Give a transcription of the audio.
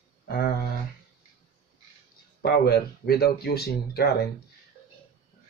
Power without using current.